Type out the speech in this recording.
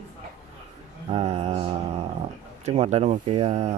Trước mặt đây là một cái.